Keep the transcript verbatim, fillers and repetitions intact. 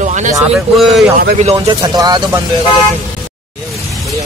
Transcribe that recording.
यहाँ पे यहाँ पे भी लॉन्च है, छतवाड़ा तो बंद होएगा लेकिन।